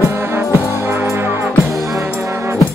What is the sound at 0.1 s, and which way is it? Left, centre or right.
Music, right.